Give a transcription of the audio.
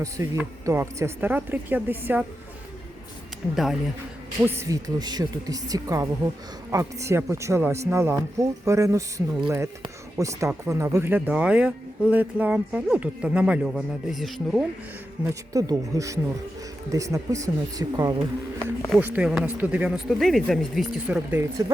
Носові, то акція стара 3,50. Далі, по світлу, що тут із цікавого? Акція почалась на лампу переносну LED. Ось так вона виглядає, LED-лампа. Ну, тут намальована зі шнуром, начебто довгий шнур. Десь написано цікаво. Коштує вона 199 замість 249. Це